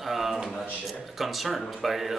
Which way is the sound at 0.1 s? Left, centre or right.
Centre.